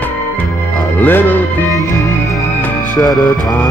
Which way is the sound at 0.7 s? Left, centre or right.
Left.